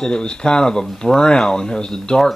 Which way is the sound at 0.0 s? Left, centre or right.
Left.